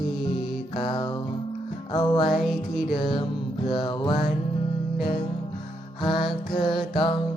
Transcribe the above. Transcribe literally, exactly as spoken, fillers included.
เก่า เอาไว้ที่เดิมเพื่อวันหนึ่ง หากเธอต้อง